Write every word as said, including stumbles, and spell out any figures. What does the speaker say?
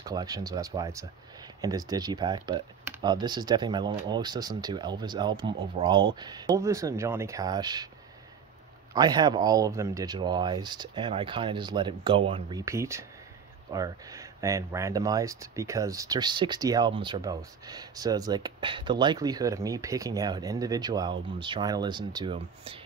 Collection, so that's why it's uh, in this digipack. But uh, this is definitely my most listened to Elvis album overall. Elvis and Johnny Cash, I have all of them digitalized, and I kinda just let it go on repeat or and randomized because there's sixty albums for both. So it's like the likelihood of me picking out individual albums, trying to listen to them,